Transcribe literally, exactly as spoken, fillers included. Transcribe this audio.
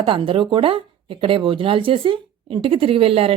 అందరూ కూడా ఇక్కడే భోజనాలు చేసి ఇంటికి తిరిగి వెళ్ళారు.